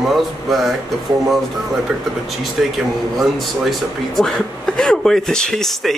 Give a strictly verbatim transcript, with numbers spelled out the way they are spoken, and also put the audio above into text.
Miles back, the four miles down, I picked up a cheesesteak and one slice of pizza. Wait, the cheesesteak.